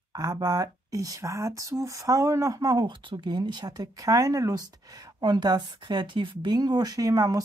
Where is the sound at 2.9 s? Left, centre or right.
Right.